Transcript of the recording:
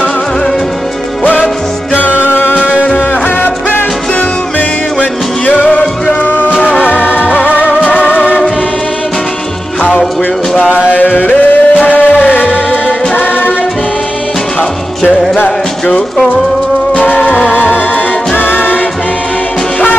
What's gonna happen to me when you're gone? How will I live? How can I go on?